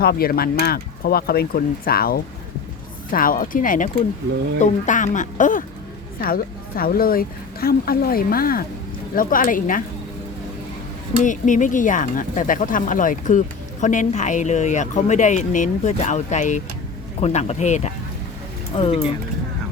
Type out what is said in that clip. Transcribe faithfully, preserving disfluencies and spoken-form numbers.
ชอบเยอรมันมาก เพราะว่าเขาเป็นคนสาว สาวที่ไหนนะคุณ เลย ตุมตามอ่ะ เออ สาวสาวเลยทำอร่อยมาก แล้วก็อะไรอีกนะ มีมีไม่กี่อย่างอะแต่แต่เขาทำอร่อยคือเขาเน้นไทยเลยอะเขาไม่ได้เน้นเพื่อจะเอาใจคนต่างประเทศอะเออ แก่เลยนะ